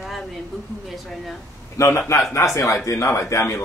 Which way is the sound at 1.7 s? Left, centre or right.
Left.